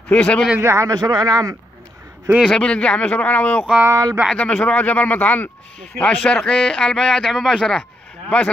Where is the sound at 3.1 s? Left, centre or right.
Left.